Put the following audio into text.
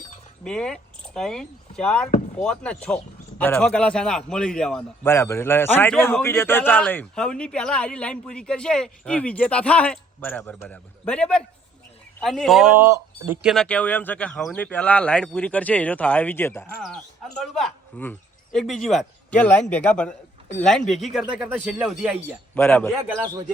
2, 3, 4, 5 ને 6. આ 6 ગ્લાસ એના હાથમાં લઈ લેવાના. બરાબર, એટલે સાઈડમાં મૂકી દે તો ચાલે એમ. હવની પહેલા હારી લાઈન પૂરી કરશે એ વિજેતા થાય. બરાબર બરાબર. બરાબર. અને તો ડિક્કેના કહેવું એમ છે કે હવની પહેલા લાઈન પૂરી કરશે એ થાય વિજેતા. હા, અને બળુબા, એક બીજી વાત કે લાઈન ભેગી કરતા કરતા છેલ્લે સુધી આવી ગયા. બરાબર. બે ગ્લાસ વધે.